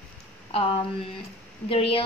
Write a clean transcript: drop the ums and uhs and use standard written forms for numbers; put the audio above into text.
The real.